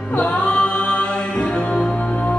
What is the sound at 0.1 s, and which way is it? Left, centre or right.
Music, left.